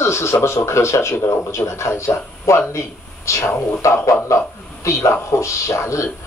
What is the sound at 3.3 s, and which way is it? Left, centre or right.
Speech, left.